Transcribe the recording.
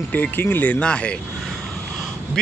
Taking लेना है।